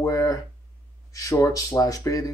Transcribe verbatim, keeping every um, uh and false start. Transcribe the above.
Wear, shorts slash bathing.